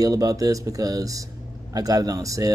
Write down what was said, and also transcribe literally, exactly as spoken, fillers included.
About this because I got it on sale.